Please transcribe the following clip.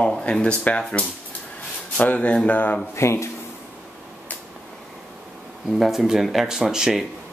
In this bathroom, other than paint. The bathroom's in excellent shape.